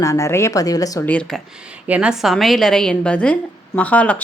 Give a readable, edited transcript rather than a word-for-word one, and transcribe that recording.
நான் நிறைய பதிவில் சொல்லியிருக்கேன். ஏன்னா சமையலறை என்பது மகாலட்சுமி.